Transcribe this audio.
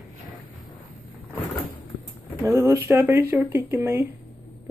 My little strawberry shortcake in my